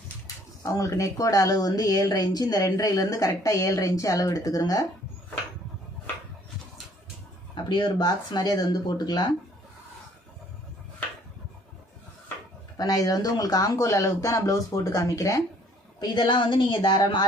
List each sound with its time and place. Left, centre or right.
0.6 s speech: left
7.5 s speech: left
12.7 s speech: left
16.0 s speech: left